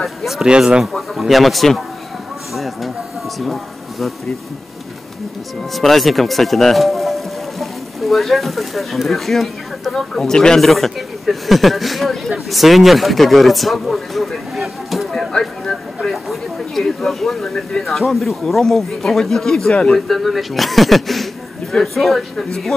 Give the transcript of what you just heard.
С приездом. Я Максим. Да, я знаю. Спасибо за 3. Спасибо. С праздником, кстати, да. Андрюхе. Тебе, Андрюха. Сувенир, как говорится. Вагоны номер 10, номер 11 производится через вагон номер 12. Че, Андрюху, Рому в проводники взяли? Теперь все, из.